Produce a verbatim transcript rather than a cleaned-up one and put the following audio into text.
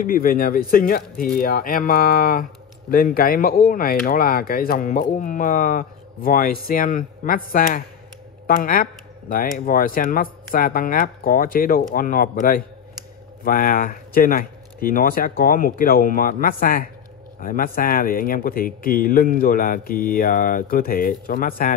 Thiết bị về nhà vệ sinh á, thì em uh, lên cái mẫu này, nó là cái dòng mẫu uh, vòi sen massage tăng áp. Đấy, vòi sen massage tăng áp có chế độ on off ở đây. Và trên này thì nó sẽ có một cái đầu mà massage. Đấy, massage để anh em có thể kỳ lưng rồi là kỳ uh, cơ thể cho massage.